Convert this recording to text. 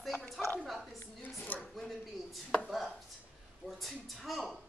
They were talking about this news story, women being too buffed or too toned.